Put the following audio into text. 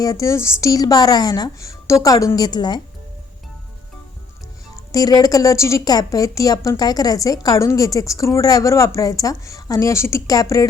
यातील steel bar आहे ना, तो काढून घेतला आहे. ती रेड कलरची जी कॅप आहे ती आपण काय करायचं आहे, काढून घ्यायची. एक स्क्रू ड्रायव्हर वापरायचा आणि अशी ती कॅप रेड.